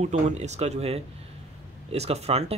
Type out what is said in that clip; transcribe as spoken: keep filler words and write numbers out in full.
Tone इसका जो है इसका फ्रंट है।